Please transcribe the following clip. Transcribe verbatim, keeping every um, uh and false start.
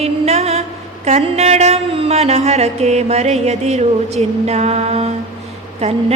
ನಿನ್ನ, ಕನ್ನಡಮ್ಮನ ಹರಕೆ ಮರೆಯದಿರು ಚಿನ್ನ. ಕನ್ನಡ.